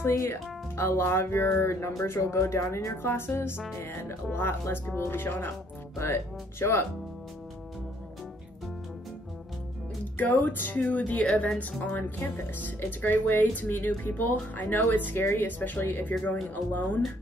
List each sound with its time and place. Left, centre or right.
0.1 s speech: left
5.9 s speech: left
10.4 s speech: left
12.5 s speech: left